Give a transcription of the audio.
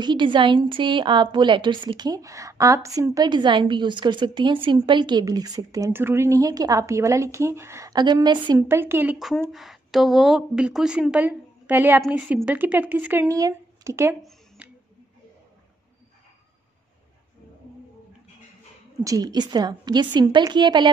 ही design से आप वो लेटर्स लिखें। आप सिंपल डिज़ाइन भी यूज़ कर सकते हैं, सिंपल के भी लिख सकते हैं, ज़रूरी नहीं है कि आप ये वाला लिखें। अगर मैं सिंपल के लिखूं तो वो बिल्कुल सिंपल, पहले आपने सिंपल की प्रैक्टिस करनी है, ठीक है जी। इस तरह ये सिंपल की है, पहले।